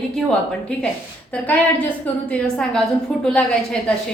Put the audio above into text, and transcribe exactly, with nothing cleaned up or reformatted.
घेऊ आपण, ठीक आहे. तर काय ऍडजस्ट करू ते सांगा. अजून फोटो लागायचे आहेत असे.